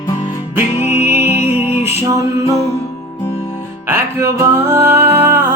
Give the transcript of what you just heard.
বিষণ্ণ একবার।